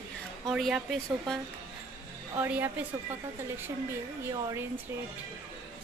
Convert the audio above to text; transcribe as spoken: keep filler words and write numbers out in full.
और यहाँ पे सोफ़ा और यहाँ पे सोफ़ा का कलेक्शन भी है। ये ऑरेंज रेड।